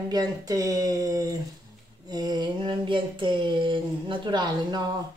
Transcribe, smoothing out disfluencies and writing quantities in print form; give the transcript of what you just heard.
In un ambiente naturale, no?